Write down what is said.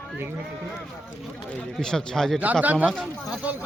বিশাল সাইজের একটি কাতলা মাছ।